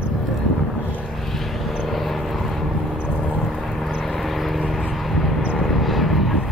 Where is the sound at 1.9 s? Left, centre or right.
Centre.